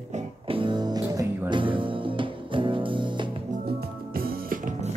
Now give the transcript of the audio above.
Thing you want to do.